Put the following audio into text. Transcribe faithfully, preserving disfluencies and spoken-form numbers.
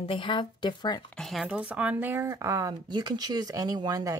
They have different handles on there. Um, you can choose any one that